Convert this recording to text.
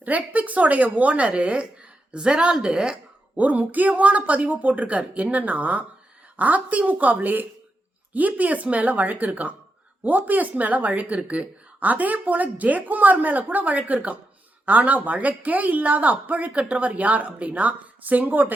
ரெட்பிக்ஸோடைய owner Gerald ஒரு முக்கியமான பதிவு போட்டிருக்காரு. என்னன்னா, அதிமுகவிலே இபிஎஸ் மேல வழக்கு இருக்கான், ஓபிஎஸ் மேல வழக்கு இருக்கு, அதே போல ஜெயக்குமார் மேல கூட வழக்கு இருக்கான். ஆனா வழக்கே இல்லாத அப்பழுக்கற்றவர் யார் அப்படின்னா செங்கோட்டை.